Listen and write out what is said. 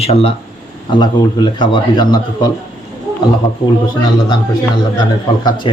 ইনশাল্লাহ আল্লাহ কবুল করলে খাবো আর কি, জান্নাতি ফল। আল্লাহ পাক কবুল করছেন, আল্লাহ দান করছেন, আল্লাহ দানের ফল খাচ্ছে।